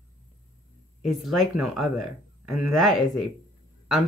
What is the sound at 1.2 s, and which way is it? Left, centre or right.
Speech, centre.